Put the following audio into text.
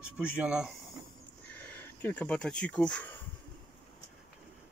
Spóźniona. Kilka batacików.